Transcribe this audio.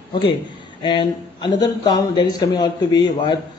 Okay, and another term that is coming out to be what?